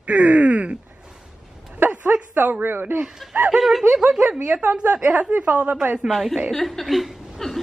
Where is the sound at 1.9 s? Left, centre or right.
Right.